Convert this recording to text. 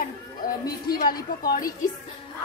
मीठी वाली पकौड़ी इस।